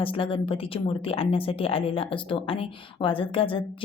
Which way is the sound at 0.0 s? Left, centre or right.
Left.